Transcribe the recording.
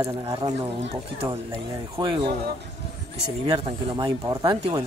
Vayan agarrando un poquito la idea de juego, que se diviertan, que es lo más importante. Y bueno.